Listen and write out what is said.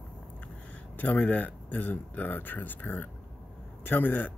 Tell me that isn't transparent. Tell me that.